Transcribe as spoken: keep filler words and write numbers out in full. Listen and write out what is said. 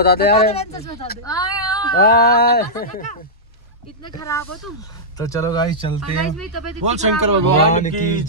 बता दे यार। इतने खराब हो तुम। तो चलो गाइस चलते हैं। बोल शंकर भगवान की।